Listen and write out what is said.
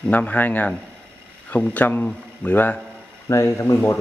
Năm 2013, nay tháng 11.